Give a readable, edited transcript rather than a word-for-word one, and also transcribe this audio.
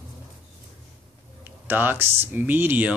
Docs Medium.